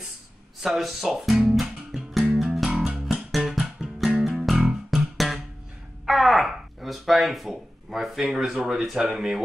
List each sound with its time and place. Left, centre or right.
0.6 s speech: centre
1.5 s music: centre
6.0 s a sound: centre
6.8 s speech: centre